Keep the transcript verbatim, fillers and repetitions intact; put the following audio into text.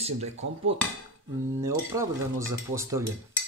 Mislim da je kompot neopravdano zapostavljen.